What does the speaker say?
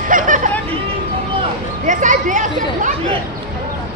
Yes, I did. I said block it.